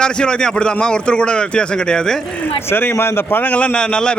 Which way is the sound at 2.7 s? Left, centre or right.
Left.